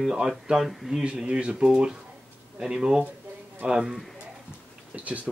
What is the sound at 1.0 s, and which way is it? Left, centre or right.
Speech, centre.